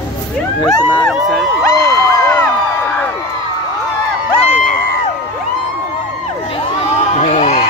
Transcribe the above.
There's the man himself. Oh.